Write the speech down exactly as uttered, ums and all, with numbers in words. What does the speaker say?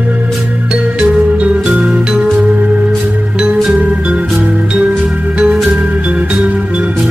(no speech)